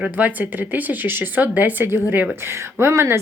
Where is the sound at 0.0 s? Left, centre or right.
Right.